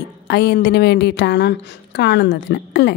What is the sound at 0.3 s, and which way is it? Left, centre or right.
A woman's voice, left.